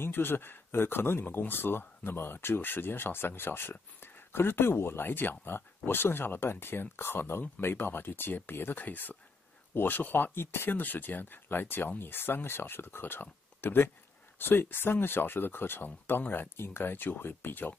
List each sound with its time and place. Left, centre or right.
0.0 s speech: left